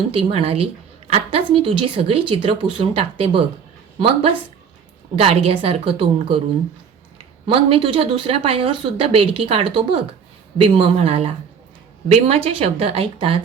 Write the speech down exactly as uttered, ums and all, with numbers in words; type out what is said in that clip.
ती म्हणाली, आत्ताच मी तुझी सगळी चित्र पुसून टाकते बघ, मग बस गाडग्यासारखं तोंड करून. मग मी तुझ्या दुसऱ्या पायावर सुद्धा बेडकी काढतो बघ, बिम्म म्हणाला. बिम्माचे शब्द ऐकताच.